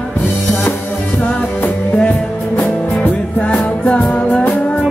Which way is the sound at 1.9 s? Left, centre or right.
Left.